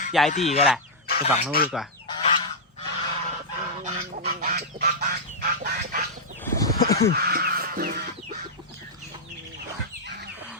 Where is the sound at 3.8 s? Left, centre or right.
Centre.